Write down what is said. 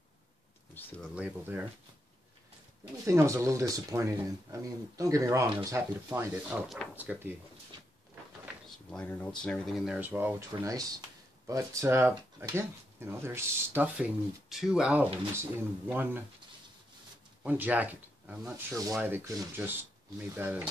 There's the label there. The only thing I was a little disappointed in, I mean, don't get me wrong, I was happy to find it. Oh, it's got the some liner notes and everything in there as well, which were nice. But again, you know, they're stuffing two albums in one jacket. I'm not sure why they couldn't have just made that